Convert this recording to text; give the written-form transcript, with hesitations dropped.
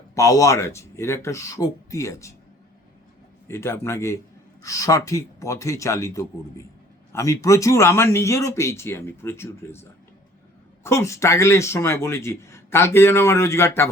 পাওয়ার আছে, এর একটা শক্তি আছে, এটা আপনাকে সঠিক পথে চালিত করবে। আমি প্রচুর, আমার নিজেরও পেয়েছি আমি প্রচুর রেজাল্ট। খুব স্ট্রাগলের সময় বলেছি কালকে যেন আমার রোজগারটা।